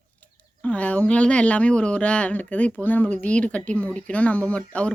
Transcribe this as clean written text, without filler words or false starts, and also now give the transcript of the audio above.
உங்களால் தான் எல்லாமே ஒரு ஒரு நடக்குது. இப்போ வந்து நமக்கு வீடு கட்டி முடிக்கணும். நம்ம மட்டும் அவர்.